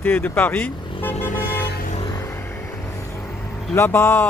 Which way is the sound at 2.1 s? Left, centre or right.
Left.